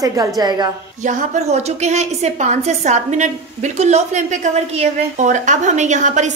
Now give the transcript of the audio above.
से गल जाएगा। यहाँ पर हो चुके हैं इसे 5 से 7 मिनट बिल्कुल लो फ्लेम पे कवर किए हुए। और अब हमें यहाँ पर।